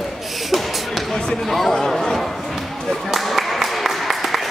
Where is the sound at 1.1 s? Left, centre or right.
Centre.